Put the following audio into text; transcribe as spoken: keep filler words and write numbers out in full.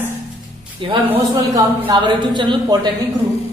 You are most welcome in our YouTube channel Polytechnic Guru.